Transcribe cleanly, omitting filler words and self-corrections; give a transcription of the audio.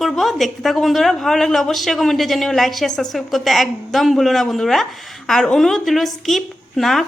করব। দেখতে থাকো বন্ধুরা, ভালো লাগলে অবশ্যই কমেন্টে জানিও, like share subscribe করতে একদম ভুলো না বন্ধুরা। আর অনুরোধ দিল স্কিপ না।